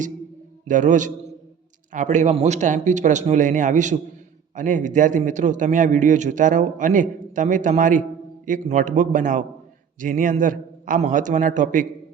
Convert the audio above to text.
દરરોજ આપણે એવા મોસ્ટ આઈએમપી જ પ્રશ્નો લઈને આવીશું. અને વિદ્યાર્થી મિત્રો, તમે આ વિડીયો જોતા રહો અને તમે તમારી એક નોટબુક બનાવો, જેની અંદર આ મહત્ત્વના ટોપિક.